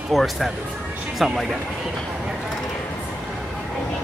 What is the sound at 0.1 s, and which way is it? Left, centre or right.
Speech, centre.